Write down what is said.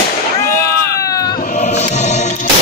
Ура!